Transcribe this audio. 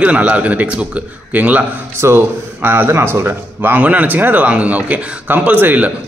இது நல்லா இருக்குது இந்த டெக்ஸ்ட் புக்கு. ஓகேங்களா? ஸோ அதனால தான் நான் சொல்கிறேன், வாங்கணும்னு நினச்சிங்கன்னா இதை வாங்குங்க. ஓகே, கம்பல்சரி இல்லை.